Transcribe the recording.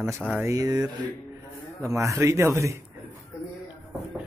Panas air, lemari ini apa nih?